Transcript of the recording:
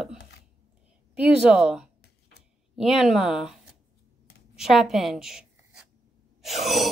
Buizel, Yanma, Trapinch.